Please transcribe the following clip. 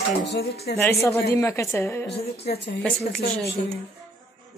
كاين. زادو ثلاثة. العصابة ديما زادو ثلاثة هي كتولد الجديد.